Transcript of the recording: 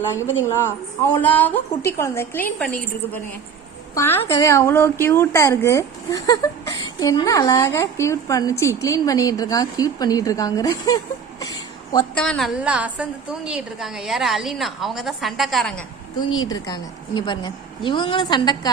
இங்கே பார்த்தீங்களா, அவ்வளோவா குட்டி குழந்தை க்ளீன் பண்ணிக்கிட்டு இருக்கு பாருங்க. பார்க்கவே அவ்வளோ க்யூட்டாக இருக்கு. என்ன அழகாக க்யூட் பண்ணுச்சு, க்ளீன் பண்ணிக்கிட்டு இருக்காங்க, க்யூட் பண்ணிக்கிட்டு இருக்காங்கிற. ஒத்தவன் நல்லா அசந்து தூங்கிட்டு இருக்காங்க. யார்? அலினா. அவங்க தான் சண்டைக்காரங்க, தூங்கிட்டு இருக்காங்க. இங்க பாருங்க, இவங்களும்.